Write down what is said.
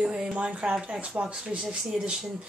A Minecraft Xbox 360 edition.